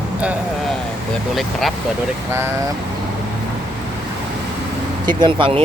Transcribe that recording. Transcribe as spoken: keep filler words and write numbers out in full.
เออเปิดดูเลยครับ เปิดดูเลยครับ คิดเงินฝั่งนี้